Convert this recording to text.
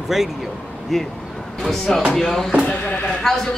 Radio. Yeah. What's up, yo? How's your